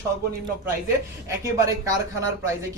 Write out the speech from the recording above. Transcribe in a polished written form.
সর্বনিম্ন প্রাইসে, একেবারে কারখানার প্রাইসে।